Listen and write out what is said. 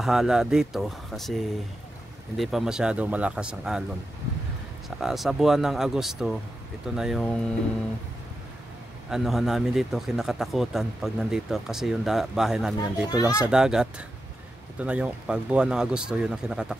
Bahala dito kasi hindi pa masyado malakas ang alon. Saka sa buwan ng Agosto, ito na yung anuhan namin dito, kinakatakutan pag nandito kasi yung bahay namin nandito lang sa dagat. Ito na yung pag buwan ng Agosto, yun ang kinakatakutan.